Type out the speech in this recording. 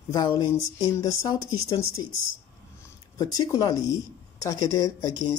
Violence in the southeastern states, particularly targeted against.